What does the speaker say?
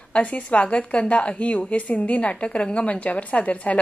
असी स्वागत कंदा अहियू हे सिंधी नाटक रंगमंचावर सादर झालं.